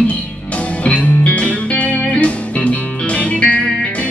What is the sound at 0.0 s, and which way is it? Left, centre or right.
Music, left.